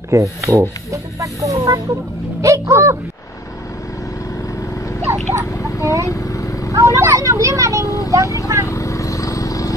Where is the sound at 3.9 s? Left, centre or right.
Left.